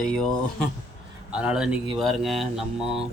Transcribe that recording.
தெரியும். அதனால தான் இன்றைக்கி பாருங்க நம்ம.